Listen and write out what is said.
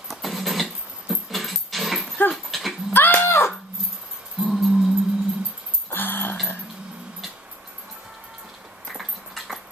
Ah!